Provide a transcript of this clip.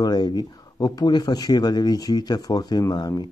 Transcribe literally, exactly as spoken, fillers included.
Lady oppure faceva delle gite a Forte dei Marmi.